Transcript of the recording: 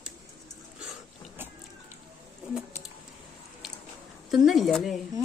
തിന്നില്ല അല്ലേ?